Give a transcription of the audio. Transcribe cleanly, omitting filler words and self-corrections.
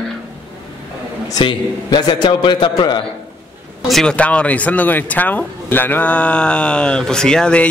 Sí, gracias, Chavo, por estas pruebas. Sí, pues estábamos revisando con el Chavo la nueva posibilidad de